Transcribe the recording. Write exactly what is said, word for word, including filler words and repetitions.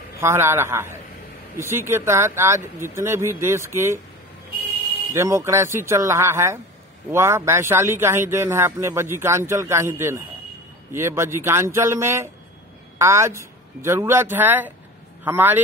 फहरा रहा है। इसी के तहत आज जितने भी देश के डेमोक्रेसी चल रहा है वह वैशाली का ही then है, अपने बज्जिकांचल का ही then है। ये बज्जिकांचल में आज जरूरत है हमारे।